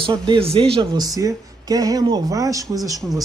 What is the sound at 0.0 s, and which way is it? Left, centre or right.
Speech, right.